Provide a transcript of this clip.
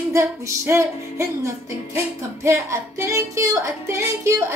That we share, and nothing can compare. I thank you, I thank you, I